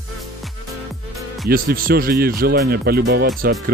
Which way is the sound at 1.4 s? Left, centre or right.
Right.